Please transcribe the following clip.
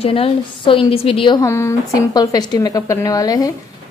Channel. So in this video हम simple festive makeup करने वाले हैं।